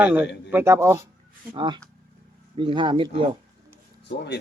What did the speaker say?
างไปกลับเอา อ่ะ วิ่ง 5 เม็ดเดียว สวย